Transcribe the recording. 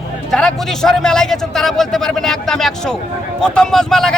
যারা গুদিশ্বরে মেলায় গেছেন তারা বলতে পারবেন একদম 100। প্রথম মজমা লাগা।